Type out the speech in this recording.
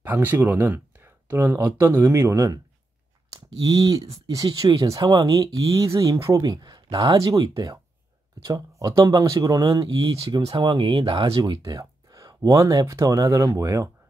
방식으로는 또는 어떤 의미로는 이 situation 상황이 is improving, 나아지고 있대요. 그렇죠? 어떤 방식으로는 이 지금 상황이 나아지고 있대요. One after another는 뭐예요?